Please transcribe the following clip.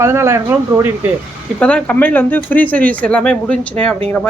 14,000 kilometre ஓடி இருக்குது. இப்போ தான் கம்பெனியில் வந்து ஃப்ரீ சர்வீஸ் எல்லாமே முடிஞ்சுனே அப்படிங்கிற மாதிரி.